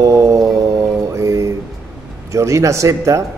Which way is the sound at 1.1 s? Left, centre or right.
Right.